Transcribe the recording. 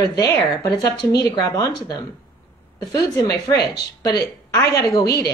They're there, but it's up to me to grab onto them. The food's in my fridge, but I got to go eat it.